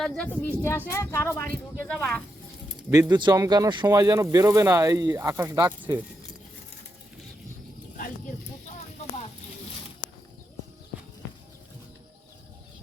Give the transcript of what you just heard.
যেহেতু বৃষ্টি আসে, কারো বাড়ি ঢুকে যাবা। বিদ্যুৎ চমকানোর সময় যেন বেরোবে না, এই আকাশ ডাকছে। কালকের প্রচন্ড বাস।